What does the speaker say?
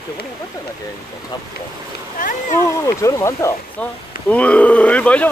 저번에 해봤잖아, 걔 잡고. 어, 저는 많다. 어? 많이 잡.